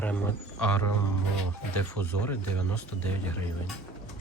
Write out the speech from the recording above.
Аромодифузори 99 гривень.